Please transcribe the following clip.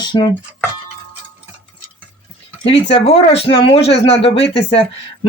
Дивіться, борошно може знадобитися.